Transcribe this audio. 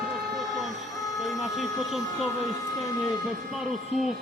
Rozpocząć tej naszej początkowej sceny bez paru słów.